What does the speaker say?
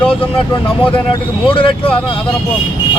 రోజు ఉన్నటువంటి నమోదైనటువంటి 3 రెట్లు అదనపు.